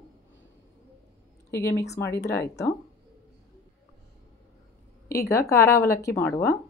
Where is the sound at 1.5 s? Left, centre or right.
Centre.